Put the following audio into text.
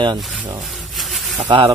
Ayan. So, nakaharap.